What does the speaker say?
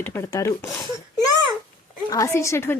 బయటపడతారు. ఆశించినటువంటి